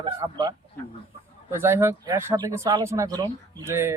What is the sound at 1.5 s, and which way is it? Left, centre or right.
Speech, centre.